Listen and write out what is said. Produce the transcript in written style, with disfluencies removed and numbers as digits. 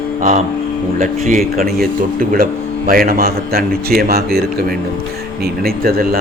ஆம், உன் லட்சிய கனியை தொட்டுவிட பயணமாகத்தான் நிச்சயமாக இருக்க வேண்டும். நீ நினைத்ததெல்லாம்.